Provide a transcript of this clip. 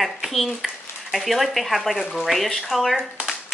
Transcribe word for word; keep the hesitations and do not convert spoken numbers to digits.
Had pink. I feel like they had like a grayish color.